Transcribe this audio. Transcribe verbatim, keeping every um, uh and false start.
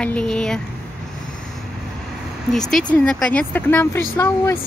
Аллея. Действительно, наконец-то к нам пришла осень.